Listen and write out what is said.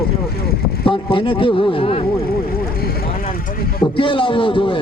પણ એનાથી હું ઉકેલ આવવો જોઈએ.